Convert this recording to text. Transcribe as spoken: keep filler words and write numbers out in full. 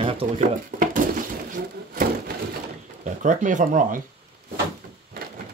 I have to look it up. Uh, correct me if I'm wrong.